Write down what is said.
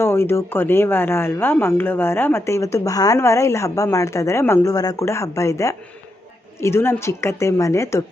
ಇದು ಕೊನೆ ವಾರ ಅಲ್ವಾ, ಮಂಗಳವಾರ. ಮತ್ತು ಇವತ್ತು ಭಾನುವಾರ ಇಲ್ಲಿ ಹಬ್ಬ ಮಾಡ್ತಾ ಇದ್ದಾರೆ. ಮಂಗಳವಾರ ಕೂಡ ಹಬ್ಬ ಇದೆ. ಇದು ನಮ್ಮ ಚಿಕ್ಕತ್ತೆ ಮನೆ.